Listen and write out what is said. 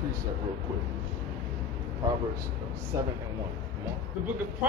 Precept real quick. Proverbs 7:1. Come on. The book of